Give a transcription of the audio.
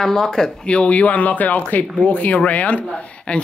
Unlock it. You unlock it. I'll keep walking around and